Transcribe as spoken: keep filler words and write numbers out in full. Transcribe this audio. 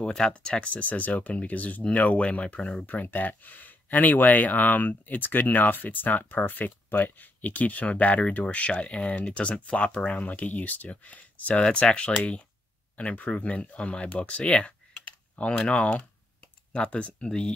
But without the text that says open, because there's no way my printer would print that. Anyway, um, it's good enough. It's not perfect, but it keeps my battery door shut and it doesn't flop around like it used to. So that's actually an improvement on my book. So yeah, all in all, not the, the